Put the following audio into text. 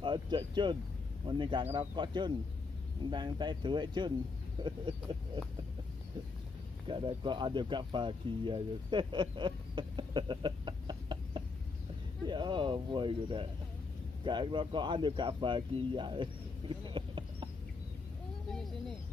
Ojo, Jun. Mending gak ngerokok, Jun. Entek-entek dhuwit, Jun. Gak rokok ada gak bahagia, Jun. Ya apa iku, Rek? Gak ngerokokan yo gak bahagia. Sini sini.